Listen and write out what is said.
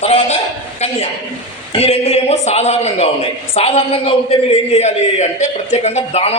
తర్వాత కన్య. ఈ రెండు ఏమో సాధారణంగా ఉన్నాయి. సాధారణంగా ఉంటే మీరు ఏం చేయాలి అంటే ప్రత్యేకంగా దాన.